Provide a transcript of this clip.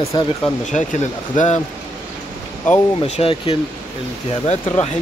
سابقا مشاكل الأقدام أو مشاكل التهابات الرحم.